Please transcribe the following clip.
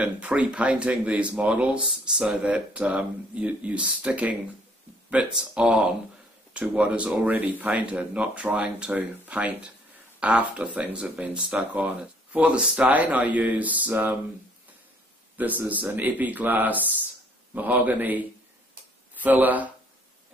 In pre-painting these models so that you're sticking bits on to what is already painted, not trying to paint after things have been stuck on. For the stain I use, this is an Epiglass mahogany filler.